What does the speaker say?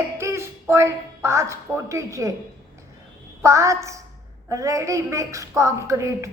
33.5 कोटीचे पाच ready mix concrete.